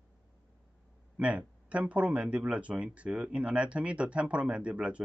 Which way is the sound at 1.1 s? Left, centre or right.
Centre.